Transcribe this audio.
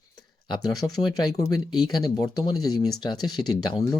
আপনারা সবসময় ট্রাই করবেন এইখানে বর্তমানে যে ইমেজটা আছে সেটি ডাউনলোড।